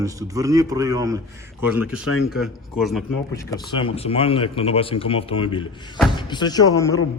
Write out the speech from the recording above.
Дверні пройоми, кожна кишенька, кожна кнопочка, все максимально як на новесенькому автомобілі. Після чого ми